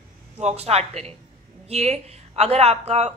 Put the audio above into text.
Walk start करें। ये अगर आपका